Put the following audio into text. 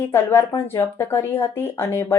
તલવાર પણ જપ્ત કરી હતી અને.